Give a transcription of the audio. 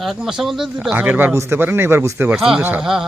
এক মাসের মধ্যে দুটো। আগের বার বুঝতে পারেন, এবার বুঝতে পারছেন যে সাপ। হ্যাঁ।